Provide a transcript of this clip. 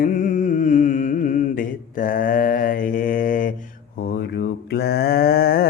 എന്റെ തായേ ഒരു.